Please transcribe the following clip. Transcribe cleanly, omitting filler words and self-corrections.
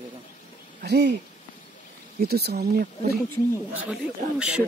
अरे ये तो सामने, अरे कुछ नहीं है। Oh shit.